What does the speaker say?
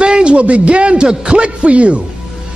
Things will begin to click for you.